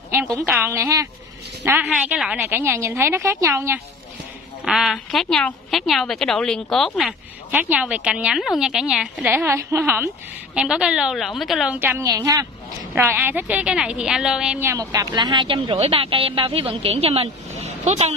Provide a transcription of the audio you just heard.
Em cũng còn nè ha. Đó, hai cái loại này cả nhà nhìn thấy nó khác nhau nha. Khác nhau về cái độ liền cốt nè, khác nhau về cành nhánh luôn nha cả nhà. Để hơi hổm em có cái lô lộn với cái lô 100.000 ha. Rồi ai thích cái này thì alo em nha, một cặp là 250, 3 cây em bao phí vận chuyển cho mình. Phú Tân.